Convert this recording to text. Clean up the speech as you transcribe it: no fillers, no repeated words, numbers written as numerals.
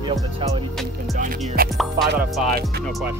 Be able to tell anything's been done here. 5 out of 5, no question.